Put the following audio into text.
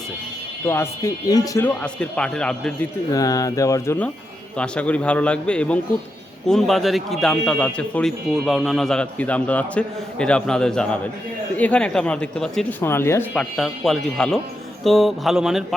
তো আজকে এই ছিল আজকের পাটের আপডেট দেওয়ার জন্য। তো আশা করি ভালো লাগবে এবং কোন বাজারে কি দামটা যাচ্ছে, ফরিদপুর বা অন্যান্য জায়গায় কী দামটা যাচ্ছে এটা আপনাদের জানাবেন। তো এখানে একটা আপনারা দেখতে পাচ্ছি, এটা সোনালি আঁশ, পাটটা কোয়ালিটি ভালো, তো ভালো মানের পাট।